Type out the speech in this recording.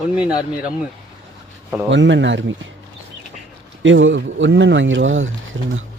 One man army rum. Hello. One man army. A, one man வாங்கிடுவா. சரிண்ணா.